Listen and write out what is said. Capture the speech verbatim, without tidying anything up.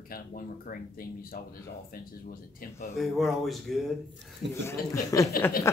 Kind of one recurring theme you saw with his offenses, was it tempo? They were always good, you know.